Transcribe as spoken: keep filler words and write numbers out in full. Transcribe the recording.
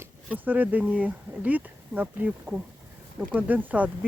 Посередині лід на плівку, ну, конденсат.